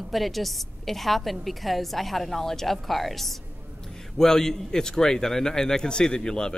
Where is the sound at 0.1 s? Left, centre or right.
Centre.